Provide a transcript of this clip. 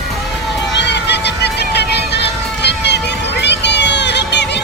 오늘 반짝반짝하면서 한 발 위로 올릴게요. 한 발 위로.